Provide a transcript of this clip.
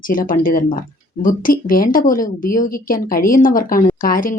ചില പണ്ഡിതന്മാർ. ബുദ്ധി വേണ്ട പോലെ ഉപയോഗിക്കാൻ കഴിയുന്നവർക്കാണ് കാര്യങ്ങൾ.